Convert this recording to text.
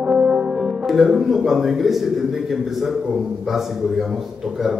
El alumno cuando ingrese tendría que empezar con básico, digamos, tocar.